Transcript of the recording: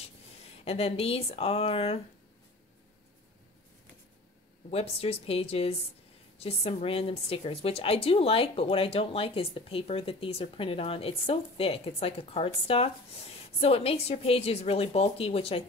And then these are Webster's Pages, just some random stickers, which I do like, but what I don't like is the paper that these are printed on. It's so thick, it's like a cardstock. So it makes your pages really bulky, which I